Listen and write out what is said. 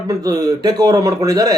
Take over ಮಾಡ್ಕೊಂಡಿದ್ದಾರೆ.